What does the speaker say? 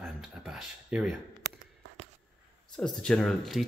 and a bath area. So that's the general